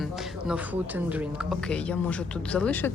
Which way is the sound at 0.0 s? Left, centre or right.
Centre.